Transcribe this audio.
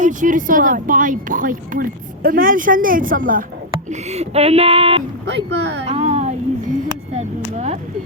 Görüşürüz sonra. Bye bye. Ömer, sen de el salla. Ömer. Bye bye. Aa, yüzünü gösterdim lan.